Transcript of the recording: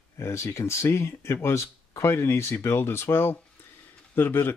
As you can see, it was quite an easy build as well. A little bit of